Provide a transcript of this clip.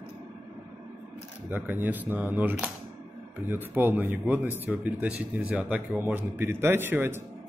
Тогда, конечно, ножик придет в полную негодность, его перетащить нельзя. А так его можно перетачивать.